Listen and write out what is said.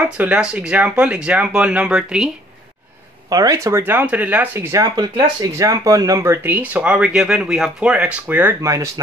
So last example, example number 3. Alright, so we're down to the last example, class, example number 3. So our given, we have 4x squared minus